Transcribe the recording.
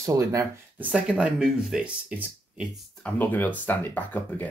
Solid. Now, the second I move this, I'm not going to be able to stand it back up again.